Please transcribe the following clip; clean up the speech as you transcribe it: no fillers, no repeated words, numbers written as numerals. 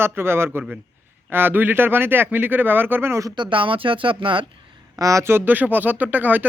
রাত্র ব্যবহার করবেন। 2 লিটার পানিতে 1 মিলি করে ব্যবহার করবেন। ওষুধটার দাম আছে আপনার 1475 টাকা। হয়তো।